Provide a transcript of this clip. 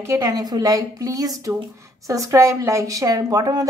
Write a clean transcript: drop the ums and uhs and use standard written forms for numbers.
It, and if you like, please do subscribe, like, share. Bottom of